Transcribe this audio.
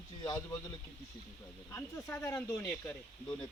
आजूबाजूला किती शेती साधारण? आमचं साधारण 2 एकर आहे. 2.